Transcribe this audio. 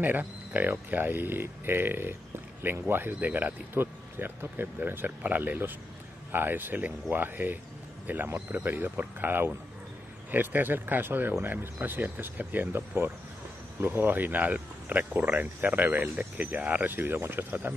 Manera, creo que hay lenguajes de gratitud, ¿cierto? Que deben ser paralelos a ese lenguaje del amor preferido por cada uno. Este es el caso de una de mis pacientes que atiendo por flujo vaginal recurrente rebelde, que ya ha recibido muchos tratamientos.